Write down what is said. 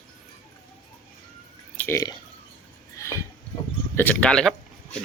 โอเค เดี๋ยวจัดการเลยครับ